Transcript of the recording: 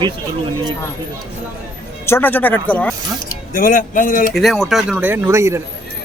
Chhota Chhota cut கரோ. இதே ஒட்டகத்தினுடைய நுரையீரல்.